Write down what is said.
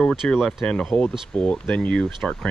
Over to your left hand to hold the spool, then you start cranking.